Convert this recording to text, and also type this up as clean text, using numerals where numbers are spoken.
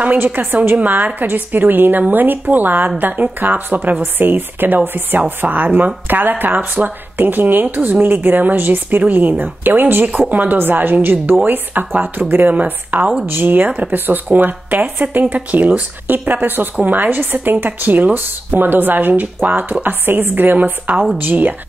Uma indicação de marca de espirulina manipulada em cápsula para vocês, que é da Oficial Pharma. Cada cápsula tem 500 miligramas de espirulina. Eu indico uma dosagem de 2 a 4 gramas ao dia para pessoas com até 70 quilos e para pessoas com mais de 70 quilos, uma dosagem de 4 a 6 gramas ao dia.